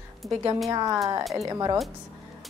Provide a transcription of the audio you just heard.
بجميع الإمارات.